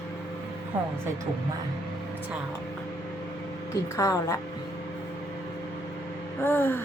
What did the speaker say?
ห่อใส่ถุงมาเช้า กินข้าวแล้ว